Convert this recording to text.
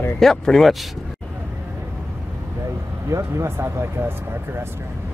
Yeah, pretty much. Yeah, you must have like a Sparker restaurant.